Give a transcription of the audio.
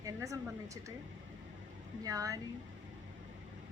എന്നെ സംബന്ധിച്ചിട്ട് ഞാൻ.